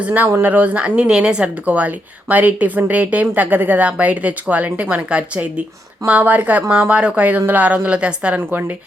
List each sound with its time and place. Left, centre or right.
0.0 s speech: right
8.4 s speech: right